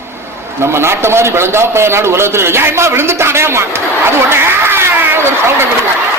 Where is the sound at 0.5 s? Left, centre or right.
Right.